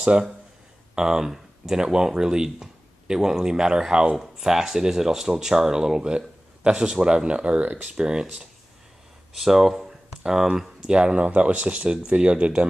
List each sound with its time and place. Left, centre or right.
0.0 s speech: centre
7.9 s speech: centre